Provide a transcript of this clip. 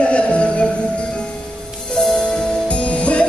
When